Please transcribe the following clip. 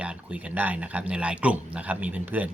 ารคุยกันได้นะครับ ในไลน์กลุ่มนะครับ มีเพื่อนๆ